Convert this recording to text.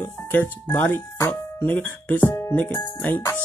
Catch body, fuck nigga, bitch, nigga, ain't.